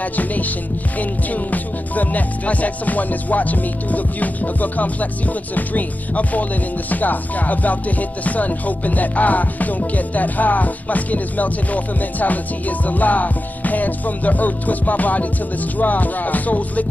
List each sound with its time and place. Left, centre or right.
0.0 s music: left